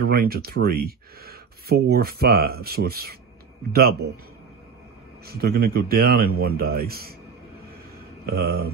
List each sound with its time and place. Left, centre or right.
0.0 s speech: right
5.2 s speech: right
8.3 s speech: right